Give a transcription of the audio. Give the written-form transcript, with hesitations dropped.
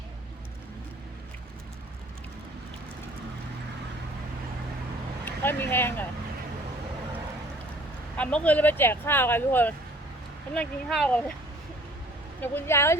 ค่อยมีแห้งหน่อย อ่ะเมื่อคืนเราไปแจกข้าวกันทุกคน กำลังกินข้าวกัน เดี๋ยวคุณยายก็